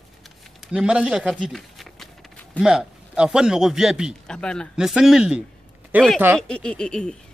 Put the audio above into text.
Nin mariage ka carte de. I m'a ye, a fɔ nin ma ko VIP. A banna. Nin 5000 de. E y'o ta.